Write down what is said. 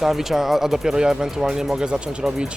A dopiero ja ewentualnie mogę zacząć robić.